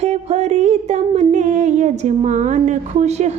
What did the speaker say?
ફરી તમને યજમાન ખુશ.